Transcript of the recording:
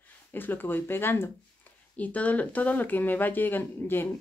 Es lo que voy pegando. Y todo lo que me va llegando.